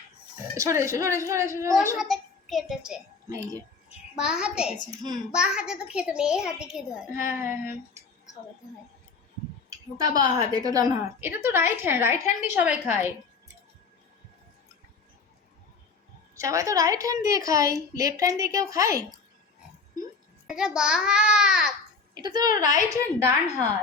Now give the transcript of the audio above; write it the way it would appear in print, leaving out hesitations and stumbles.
সরে এসো, সরে এসো, সরে এসো, সরে এসো। কোন হাতে কেটেছে? এই যে। বাঁ হাতে? কেটেছে, হুম। বাঁ হাতে তো খেতে নেই, এই হাতে খেতে হয়। হ্যাঁ। খাওয়াতে হয়। ওটা বা হাত, এটা ডান হাত। এটা তো right hand, right hand দিয়ে সবাই খায়। সবাই তো রাইট হ্যান্ড দিয়ে খায়, লেফট হ্যান্ড দিয়ে কেউ খায়? এটা বাঁ হাত। এটা তো রাইট হ্যান্ড, ডান হাত।